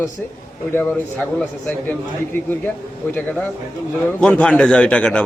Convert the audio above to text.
আছে, ওইটা আবার ওই ছাগল আছে চারটে বিক্রি করিয়া ওই টাকাটা। কোন ফান্ডে যায় ওই টাকাটা?